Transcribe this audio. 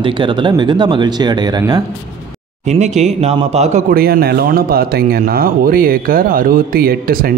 சந்திக்கிறதுல மிகுந்த மகிழ்ச்சி அடைகிறேங்க. இன்றைக்கி நாம் பார்க்கக்கூடிய நிலம்னு பார்த்தீங்கன்னா 1 ஏக்கர் 68 சென்ட்.